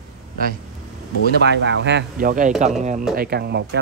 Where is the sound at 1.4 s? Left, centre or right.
Right.